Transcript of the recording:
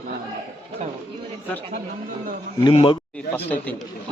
ನಿಮ್ಮ ಮಗು. First I think.